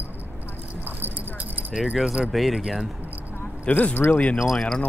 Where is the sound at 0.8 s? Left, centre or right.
Right.